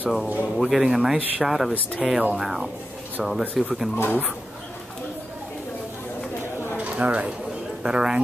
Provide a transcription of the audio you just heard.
So we're getting a nice shot of his tail now. So let's see if we can move. All right, better angle.